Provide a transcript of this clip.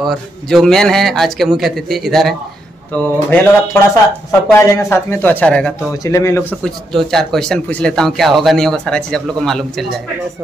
और जो मेन है आज के मुख्य अतिथि इधर है, तो भैया लोग आप थोड़ा सा सबको आ जाएंगे साथ में तो अच्छा रहेगा। तो चलिए मैं लोग से कुछ दो चार क्वेश्चन पूछ लेता हूँ, क्या होगा नहीं होगा सारा चीज़ आप लोग को मालूम चल जाएगा।